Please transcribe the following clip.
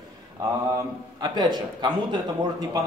Опять же, кому-то это может не понравиться.